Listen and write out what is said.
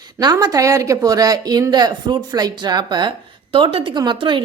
நாம தயாரிக்க போற இந்த ஃப்ரூட் ஃப்ளை ட்ராப்பை தோட்டத்துக்கு மாத்திரம்.